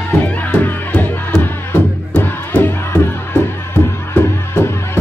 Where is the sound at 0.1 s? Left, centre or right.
Left.